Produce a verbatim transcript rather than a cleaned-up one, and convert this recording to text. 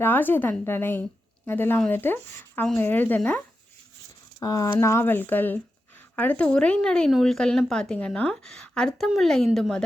ராஜதண்டனை அதெல்லாம் வந்துட்டு அவங்க எழுதின நாவல்கள். அடுத்து உரைநடை நூல்கள்னு பார்த்திங்கன்னா அர்த்தமுள்ள இந்து மதம்.